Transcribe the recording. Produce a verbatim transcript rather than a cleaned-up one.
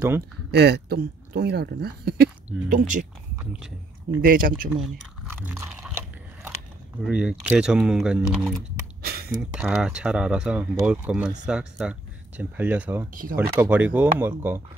똥? 예, 똥. 똥이라 그러나? 음, 똥집. 똥집. 내장 주머니. 음. 우리 개 전문가님이 다 잘 알아서 먹을 것만 싹싹 지금 발려서 버릴 거 버리고 먹을 거.